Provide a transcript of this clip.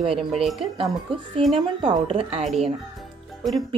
വരുമ്പോഴേക്ക് നമുക്ക് cinnamon powder add ചെയ്യണം. ഒരു